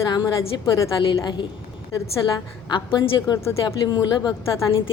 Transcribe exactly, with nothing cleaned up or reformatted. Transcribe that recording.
रामराज्य परत आलेलं आहे. तर चला, आपण जे करतो ते आपली मुलं बघतात आणि ते.